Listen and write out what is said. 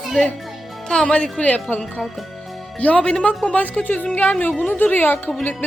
Tamam hadi kule yapalım, kalkın. Ya benim aklıma başka çözüm gelmiyor. Bunu da Rüya kabul etmedi.